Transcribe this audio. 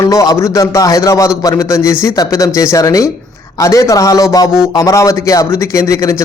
అభివృద్ధి అంతా హైదరాబాద్కు పరిమితం చేసి తప్పిదం చేశారని, అదే తరహాలో బాబు అమరావతికి అభివృద్ధి కేంద్రీకరించ.